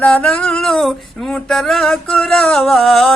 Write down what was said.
నన్ను ముట్టరాకు రావా.